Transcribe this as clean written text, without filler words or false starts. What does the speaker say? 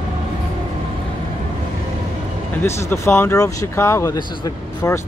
And this is the founder of Chicago. This is the first